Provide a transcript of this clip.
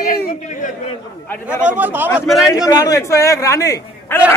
91 101 Rani.